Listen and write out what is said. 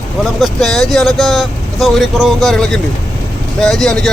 അതുപോലെ നമുക്ക് സ്റ്റേ ചെയ്യാനൊക്കെ സൗകര്യക്കുറവും കാര്യങ്ങളൊക്കെ ഉണ്ട്. സ്റ്റേ ചെയ്യാനൊക്കെ.